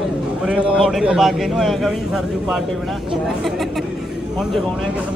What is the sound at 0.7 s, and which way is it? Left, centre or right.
A man's voice, centre.